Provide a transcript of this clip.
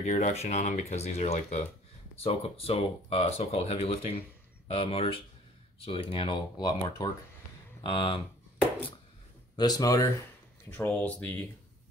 Gear reduction on them because these are like the so-called heavy lifting motors, so they can handle a lot more torque. This motor controls the